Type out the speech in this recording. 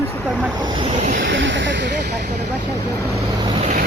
Super market থেকে কিছু কেনাকাটা করে তারপরে বাসায় যাব।